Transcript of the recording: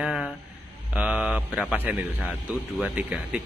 Berapa sen itu? 1, 2, 3.